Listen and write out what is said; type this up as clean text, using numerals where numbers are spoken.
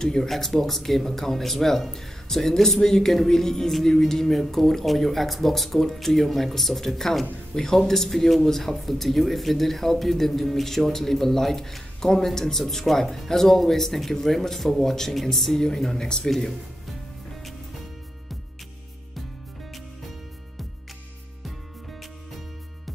To your Xbox game account as well. So in this way, you can really easily redeem your code or your Xbox code to your Microsoft account. We hope this video was helpful to you. If it did help you, then do make sure to leave a like, comment and subscribe. As always, thank you very much for watching and see you in our next video.